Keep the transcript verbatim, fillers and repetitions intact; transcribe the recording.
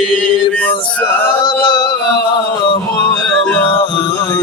সালাম।